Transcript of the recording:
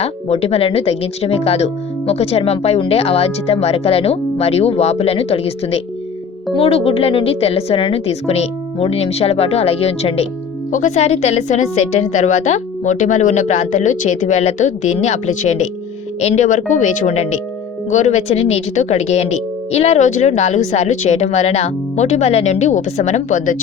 మొటిమలను తగ్గించడమే కాదు, ముఖ చర్మంపై ఉండే అవాంఛిత మరకలను మరియు వాపులను తొలగిస్తుంది. 3 గుడ్ల నుండి తెల్లసొనను తీసుకుని 3 నిమిషాల పాటు అలాగే ఉంచండి. ఒకసారి తెల్లసొన సెట్ అయిన తర్వాత మొటిమలు ఉన్న ప్రాంతంలో చేతివేళ్లతో దీన్ని అప్లై చేయండి. ఎండే వరకు వేచి ఉండండి. గోరువెచ్చని నీటితో కడిగేయండి. ఇలా రోజులో 4 సార్లు చేయటం వలన మొటిమల నుండి ఉపశమనం పొందొచ్చు.